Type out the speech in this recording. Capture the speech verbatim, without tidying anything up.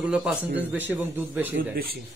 এগুলো পার্সেন্টেজ বেশি এবং দুধ বেশি দেয়। দুধ বেশি।